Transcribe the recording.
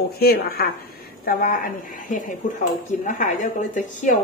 เคละค่ะ แต่ว่าอันนี้เฮ็ดให้ผู้เฒ่ากินเนาะค่ะ เย้าก็เลยจะเคี่ยว